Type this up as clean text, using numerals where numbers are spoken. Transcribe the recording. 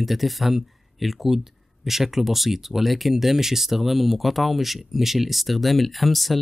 انت تفهم الكود بشكل بسيط، ولكن ده مش استخدام المقاطعة ومش الاستخدام الأمثل.